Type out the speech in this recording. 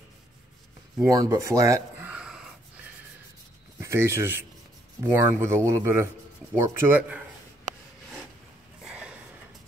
Worn but flat. The face is worn with a little bit of warp to it.